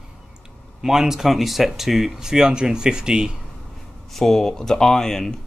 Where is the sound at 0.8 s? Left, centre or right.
Centre.